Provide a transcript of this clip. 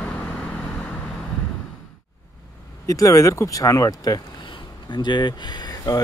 इथलं वेदर खूप छान वाटतंय, म्हणजे.